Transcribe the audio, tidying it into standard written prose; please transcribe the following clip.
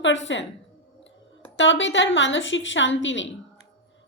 Person, তবে তার মানসিক শান্তি নেই।